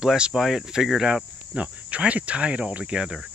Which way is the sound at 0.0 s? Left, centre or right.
Centre.